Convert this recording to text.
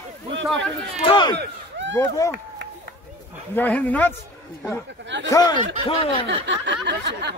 Time! You go, bro? You got hit in the nuts? Time! Time!